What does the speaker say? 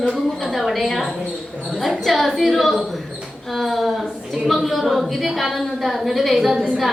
ನಗುಮುಖದ ಒಡೆಯ, ಹಚ್ಚ ಹಸಿರು ಚಿಕ್ಕಮಗಳೂರು ಗಿರಿಕಾನನದ ನಡುವೆ ಇರೋದ್ರಿಂದ.